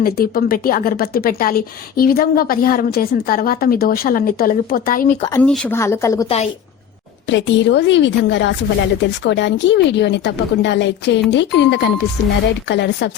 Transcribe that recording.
దీపం పెట్టి అగరబత్తి పెట్టాలి. ఈ విధంగా పరిహారం చేసిన తర్వాత మీ దోషాలన్నీ తొలగిపోతాయి, మీకు అన్ని శుభాలు కలుగుతాయి. ప్రతిరోజు ఈ విధంగా రాశి ఫలాలు తెలుసుకోవడానికి వీడియోని తప్పకుండా లైక్ చేయండి. క్రింద కనిపిస్తున్న రెడ్ కలర్.